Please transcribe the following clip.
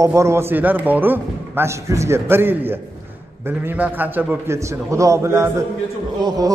Olib borib olsanglar boru, mana shu kuzga bir yilga. Bilmayman qancha bo'lib ketishini, Xudo biladi. Oho.